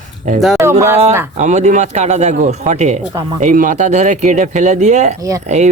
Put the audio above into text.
বন্ধুরা, আমাদের মাছ কাটা দেখো শটে, এই মাথা ধরে কেটে ফেলে দিয়ে এই।